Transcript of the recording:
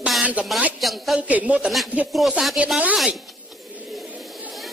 បានសម្រេចចឹងទៅ គេមោទនភាពគ្រួសារគេដល់ហើយ។